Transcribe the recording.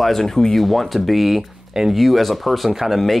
In who you want to be, and you as a person kind of